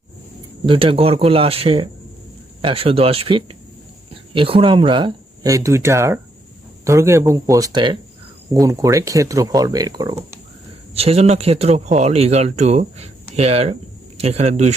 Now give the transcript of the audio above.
দুইটা গড় করলে আসে 110 ফিট। এখন আমরা এই দুইটার দৈর্ঘ্য এবং প্রস্থের গুণ করে ক্ষেত্রফল বের করব। সেজন্য ক্ষেত্রফল equal to here এখানে 200।